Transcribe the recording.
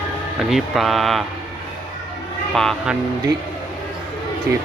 อันนี้ปลาฮันดิ ที่